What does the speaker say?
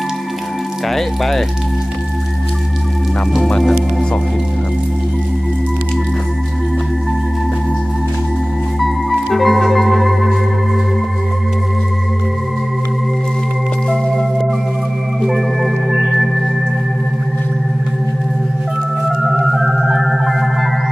ไกด์ไป นำลงมาจากซอกหินนะครับ